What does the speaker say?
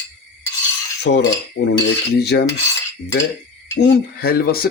Sonra ununu ekleyeceğim ve un helvası.